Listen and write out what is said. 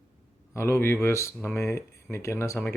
hello viewers, நம்ம இன்றைக்கி என்ன சமைக்க